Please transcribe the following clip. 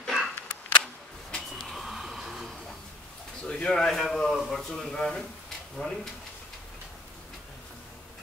So here I have a virtual environment running.